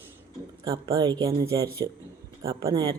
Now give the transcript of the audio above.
കപ്പ കഴിക്കാമെന്ന് വിചാരിച്ചു. കപ്പ നേരത്തെ.